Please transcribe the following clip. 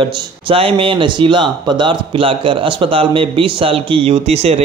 चाय में नशीला पदार्थ पिलाकर अस्पताल में 20 साल की युवती से।